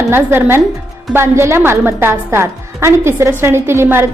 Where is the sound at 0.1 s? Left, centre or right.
Right.